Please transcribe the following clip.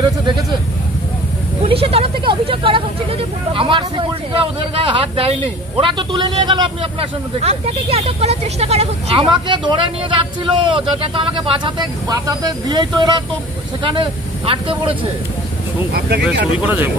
মেরেছে দেখেছেন? পুলিশের তরফ থেকে অভিযোগ করা হচ্ছিল যে আমার সিকিউরিটিরা ওদের গায়ে হাত দেয়নি, ওরা তো তুলে নিয়ে গেল। আপনি আপনার সামনে দেখলেন। আপনাকে কি আটক করার চেষ্টা করা হচ্ছে? আমাকে ধরে নিয়ে যাচ্ছিল, যেটা তো আমাকে বাঁচাতে বাঁচাতে দিয়েই তো এরা তো সেখানে আটকে পড়েছে। আপনাকে কি করা যায়?